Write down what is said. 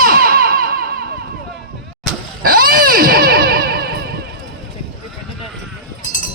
ఏయ్!